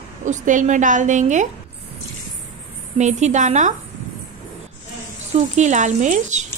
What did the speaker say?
उस तेल में डाल देंगे मेथी दाना, सूखी लाल मिर्च।